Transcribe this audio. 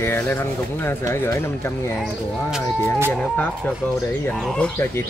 Lê Thanh cũng sẽ gửi 500.000 của chị Ấn Dân ở Pháp cho cô để dành mua thuốc cho chị.